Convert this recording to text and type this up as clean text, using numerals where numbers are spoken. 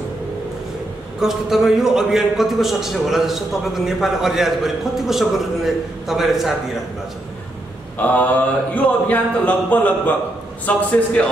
कस्तो तपाईँ यो अभियान कतिको सक्सेस होला जस्तो तपाईँको नेपाल अरिराजभरि कतिको सङ्गठनले तपाईँले साथ दिइराख्नु भएको छ? यो अभियान त लगभग लगभग सक्सेसकै।